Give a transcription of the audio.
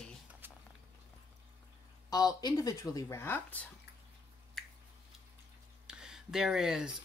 All individually wrapped. There is